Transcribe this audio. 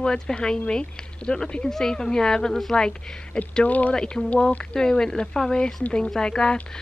Woods behind me. I don't know if you can see from here, but there's like a door that you can walk through into the forest and things like that.